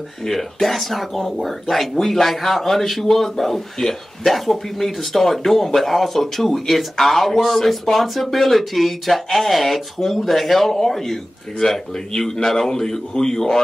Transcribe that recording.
Yeah. That's not gonna work. Like how honest you was, bro. Yeah. That's what people need to start doing. But also, too, it's our responsibility to ask, who the hell are you? Exactly. You not only who you are.